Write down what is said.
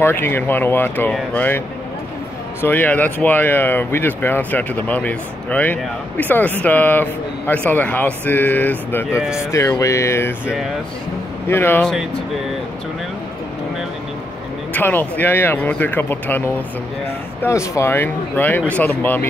Parking in Guanajuato, right? So yeah, that's why we just bounced after the mummies, right? Yeah. We saw the stuff. I saw the houses, the stairways, and you know. Say to the tunnel in English? Tunnels, yeah. We went through a couple tunnels, and that was fine, right? We saw the mummy.